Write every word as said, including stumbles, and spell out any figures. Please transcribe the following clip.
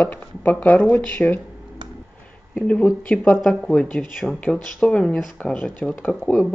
покороче. Или вот типа такой, девчонки. Вот что вы мне скажете? Вот какую бы